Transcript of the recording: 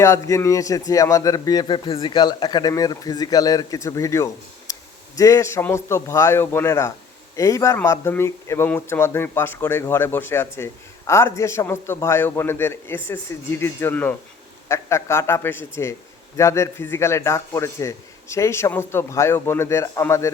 আজকে নিয়ে এসেছি আমাদের বিএফএ ফিজিক্যাল একাডেমির ফিজিক্যালের কিছু ভিডিও। যে সমস্ত ভাই ও বোনেরা এইবার মাধ্যমিক এবং উচ্চ মাধ্যমিক পাশ করে ঘরে বসে আছে, আর যে সমস্ত ভাই ও বোনেদের এসএসসি জিডির জন্য একটা কাট আপ এসেছে, যাদের ফিজিক্যালে ডাক পড়েছে, সেই সমস্ত ভাই ও বোনেদের আমাদের।